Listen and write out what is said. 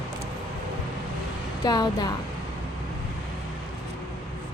กาวดาบ